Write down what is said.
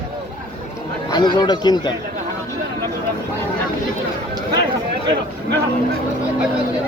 আমি গরুটা কিনতাম।